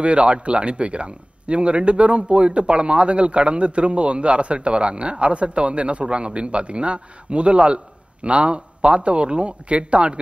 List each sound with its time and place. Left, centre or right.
0.0 s a man's voice: right